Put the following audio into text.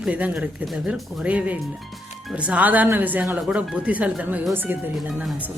போய் தான் கிடக்கே தவிர குறையவே இல்லை. ஒரு சாதாரண விஷயங்களை கூட புத்திசாலித்தனமாக யோசிக்க தெரியலன்னு தான் நான் சொல்லுவேன்.